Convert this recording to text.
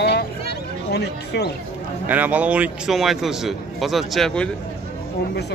12 so'm. Ana bola 12 so'm aytilishi. Bozor nechaga qo'ydi? 11 so'm.